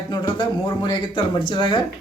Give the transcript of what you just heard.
ನೋಡ್ರಿ, ಅದು ಮೂರು ಮೂರು ಆಗಿತ್ತಲ್ಲ ಮಡ್ಚಿದಾಗ.